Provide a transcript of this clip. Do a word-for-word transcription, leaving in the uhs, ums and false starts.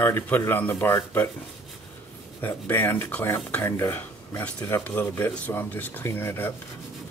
I already put it on the bark, but that band clamp kind of messed it up a little bit, so I'm just cleaning it up.